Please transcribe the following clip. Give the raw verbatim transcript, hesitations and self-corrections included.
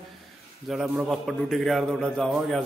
जरा मेरा पापा ड्यूटी कर तो जावांगे।